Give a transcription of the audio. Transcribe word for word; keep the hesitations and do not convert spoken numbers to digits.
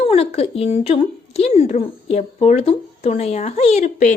உனக்கு இன்றும் என்றும் எப்பொழுதும் துணையாக இருப்பேன்.